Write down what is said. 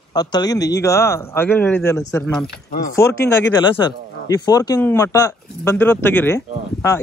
ಅದು ತಳಗಿಂದ ಈಗ ಹಾಗೆ ಹೇಳಿದೆ ಅಲ್ಲ ಸರ್ ನಾನು, ಫೋರ್ಕಿಂಗ್ ಆಗಿದೆ ಅಲ್ಲ ಸರ್, ಈ ಫೋರ್ಕಿಂಗ್ ಮಟ್ಟ ಬಂದಿರೋದು ತೆಗೀರಿ.